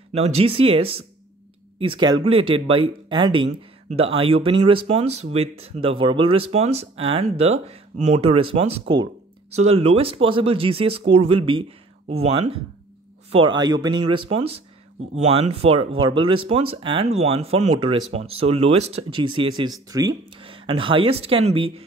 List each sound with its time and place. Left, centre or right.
0.1 s speech: right